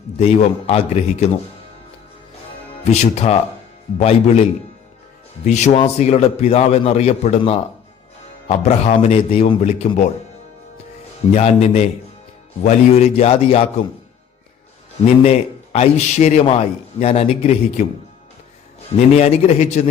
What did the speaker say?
ദൈവം ആഗ്രഹിക്കുന്നു. വിശുദ്ധ ബൈബിളിൽ വിശ്വാസികളുടെ പിതാവെന്നറിയപ്പെടുന്ന അബ്രഹാമിനെ ദൈവം വിളിക്കുമ്പോൾ, ഞാൻ നിന്നെ വലിയൊരു ജാതിയാക്കും, നിന്നെ ഐശ്വര്യമായി ഞാൻ അനുഗ്രഹിക്കും, നിന്നെ അനുഗ്രഹിച്ച്.